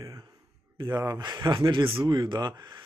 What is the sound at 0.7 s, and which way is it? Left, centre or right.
Speech, right.